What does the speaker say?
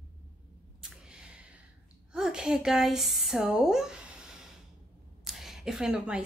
Okay guys, so a friend of mine